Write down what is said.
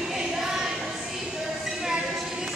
Get done. Receiver, receiver after she gets.